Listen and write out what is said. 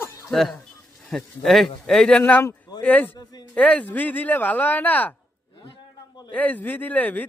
এইটার নাম SV দিলে ভালো হয় না? SV দিলে ভি।